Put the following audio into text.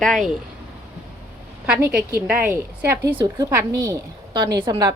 ได้ พันธุ์นี้ก็กินได้แซ่บที่สุดคือพันธุ์นี้ตอนนี้สำหรับ